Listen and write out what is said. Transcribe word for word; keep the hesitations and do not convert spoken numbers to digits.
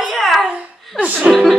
Yeah.